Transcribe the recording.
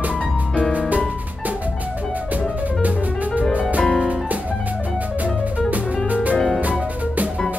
(no speech)